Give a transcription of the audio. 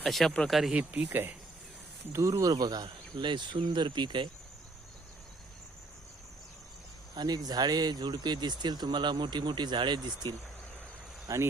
अशा प्रकारे हे पीक आहे. दूरवर बघा, लय सुंदर पीक आहे. अनेक झाडे झुडपे दिसतील तुम्हाला, मोठी मोठी झाडे दिसतील आणि.